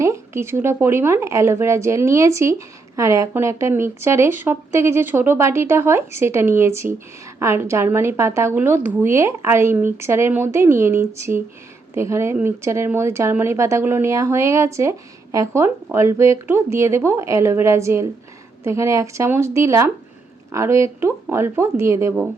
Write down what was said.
কিছুটা পরিমাণ aloe vera gel নিয়েছি। আর এখন একটা মিক্সচারে সবথেকে যে ছোটো বাটিটা হয় সেটা নিয়েছি। আর জার্মানি পাতাগুলো ধুয়ে আর এই মিক্সচারের মধ্যে নিয়ে নিচ্ছি। তো এখানে মিক্সচারের মধ্যে জার্মানি পাতাগুলো নেওয়া হয়ে গেছে। এখন অল্প একটু দিয়ে দেবো aloe vera gel. তো এখানে 1 চামচ দিলাম, আরও একটু অল্প দিয়ে দেব।